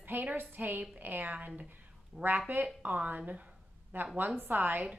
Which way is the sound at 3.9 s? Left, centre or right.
Right.